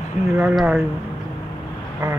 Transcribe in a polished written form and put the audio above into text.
Nilalayo.